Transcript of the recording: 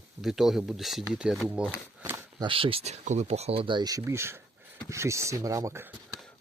В итоге буде сидіти, я думаю, на 6, коли похолодає ще більше, 6-7 рамок.